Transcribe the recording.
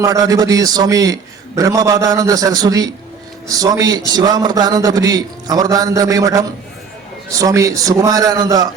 മഠാധിപതി Swami Brahmapadananda Saraswati, Swami Sivamritanandapuri Amritanandamayi Math, Swami സുകുമാരാനന്ദ.